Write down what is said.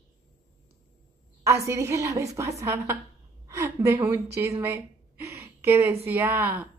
Así dije la vez pasada de un chisme que decía.